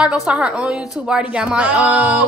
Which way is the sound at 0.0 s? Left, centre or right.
Centre.